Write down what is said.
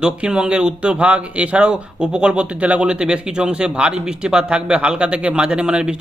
দক্ষিণবঙ্গের উত্তর ভাগ, এছাড়াও উপকূলবর্তী জেলাগুলিতে বেশ কিছু অংশে ভারী বৃষ্টিপাত থাকবে। হালকা থেকে মাঝারি মানের বৃষ্টি।